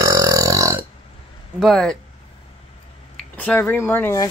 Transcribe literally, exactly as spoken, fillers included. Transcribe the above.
But, so every morning I